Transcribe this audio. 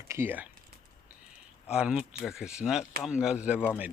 Rakiya. Armut rakısına tam gaz devam ediyor.